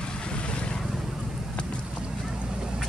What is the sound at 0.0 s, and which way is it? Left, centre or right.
Vehicle, left.